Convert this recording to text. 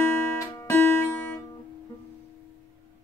(no speech)